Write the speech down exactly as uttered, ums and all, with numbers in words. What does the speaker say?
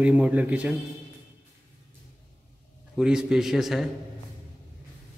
पूरी modular kitchen पूरी spacious है।